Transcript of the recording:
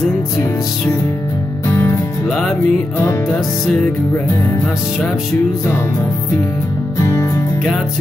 Into the street. Light me up that cigarette, and I strap shoes on my feet. Got to.